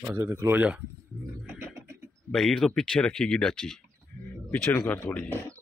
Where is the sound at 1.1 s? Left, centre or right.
Centre.